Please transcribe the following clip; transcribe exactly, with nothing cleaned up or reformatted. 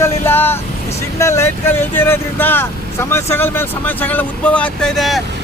ಇಲ್ಲ. ಈ ಸಿಗ್ನಲ್ ಲೈಟ್ಗಳು ಇಲ್ದೇ ಇರೋದ್ರಿಂದ ಸಮಸ್ಯೆಗಳ ಮೇಲೆ ಸಮಸ್ಯೆಗಳ ಉದ್ಭವ ಆಗ್ತಾ ಇದೆ.